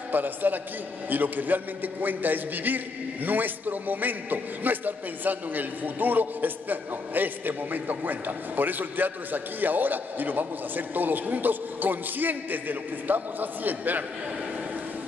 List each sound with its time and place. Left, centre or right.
0.1 s a man's voice: right